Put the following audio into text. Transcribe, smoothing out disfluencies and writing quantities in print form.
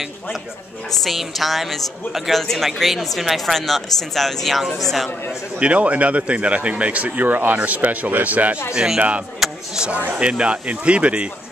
the same time as a girl that's in my grade and has been my friend since I was young. So, you know, another thing that I think makes your honor special is that in Peabody,